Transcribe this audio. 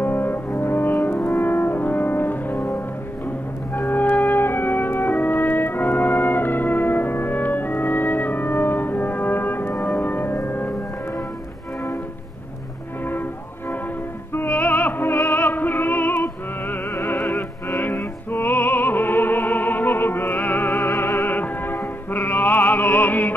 Dopo crudel tenzone, fra l'ombre.